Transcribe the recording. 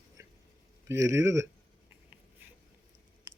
Bir eliyle de.